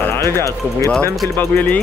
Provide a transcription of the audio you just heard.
Caralho, viado, ficou bonito mesmo aquele bagulho ali, hein?